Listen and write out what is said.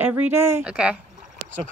Every day. Okay. So.